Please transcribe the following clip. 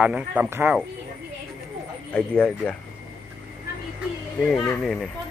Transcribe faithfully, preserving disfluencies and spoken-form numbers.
นะตำข้าว ไอเดียไอเดีย นี่นี่นี่นี่